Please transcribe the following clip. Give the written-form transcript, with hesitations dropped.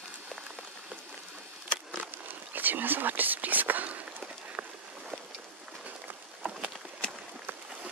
Idziemy zobaczyć z bliska.